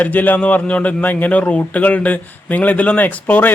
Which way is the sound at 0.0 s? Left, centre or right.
Left.